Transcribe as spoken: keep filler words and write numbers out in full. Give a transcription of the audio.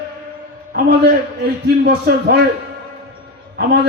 আমাদের এই তিন বছর ধরে আমাদের।